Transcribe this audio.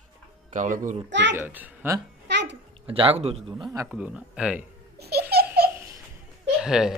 କାଳୁକୁ ରୁଟି ଦିଆଯାଉଛି। ହଁ, ଯାହାକୁ ଦଉଛୁ ଦଉନା, ଆକୁ ଦଉନା। ହେଇ ହେ।